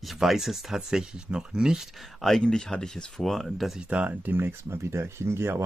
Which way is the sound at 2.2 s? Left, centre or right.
Centre.